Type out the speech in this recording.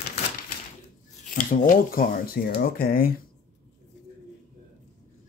Some old cards here, okay.